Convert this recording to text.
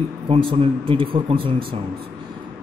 Consonant, 24 consonant sounds.